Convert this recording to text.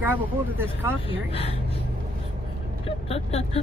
Grab a hold of this coffee, aren't you?